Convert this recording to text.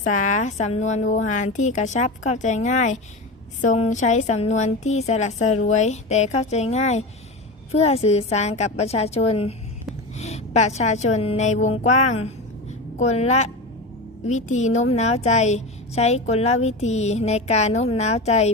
ษาสำนวนโวหารที่กระชับเข้าใจง่าย ทรงใช้สำนวนที่สละสลวยแต่เข้าใจง่าย เพื่อสื่อสารกับประชาชนในวงกว้าง กลวิธีโน้มน้าวใจ ใช้กลวิธีในการโน้มน้าวใจ